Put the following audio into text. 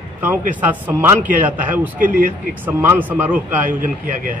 गाँव के साथ सम्मान किया जाता है, उसके लिए एक सम्मान समारोह का आयोजन किया गया है।